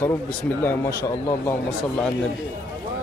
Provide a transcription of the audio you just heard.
خروف بسم الله ما شاء الله، اللهم صل على النبي.